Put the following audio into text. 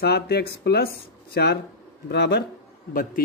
7x plus 4 बराबर 32।